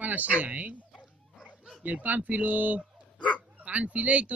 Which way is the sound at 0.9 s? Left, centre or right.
Centre.